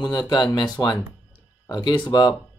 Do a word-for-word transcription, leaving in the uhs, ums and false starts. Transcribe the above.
Menggunakan mass one. Okey, sebab.